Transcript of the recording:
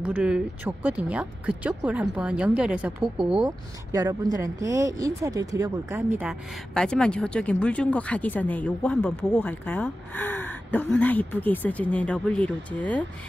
물을 줬거든요. 그쪽 걸 한번 연결해서 보고 여러분들한테 인사를 드려볼까 합니다. 마지막 저쪽에 물 준 거 가기 전에 요거 한번 보고 갈까요? 너무나 이쁘게 있어주는 러블리 로즈.